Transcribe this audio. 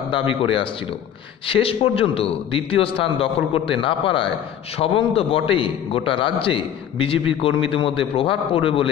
দাবি করে আসছিল। শেষ পর্যন্ত দ্বিতীয় স্থান দখল করতে না পারায় সবং তো বটেই, গোটা রাজ্যে বিজেপির কর্মীদের মধ্যে প্রভাব পড়বে বলে।